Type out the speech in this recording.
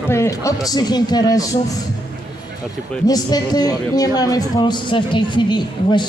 Obcych interesów. Niestety nie mamy w Polsce w tej chwili właściwie.